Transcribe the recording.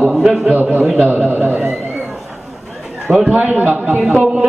Cũng rất hợp với đời. Tôi thay mặt chư tôn.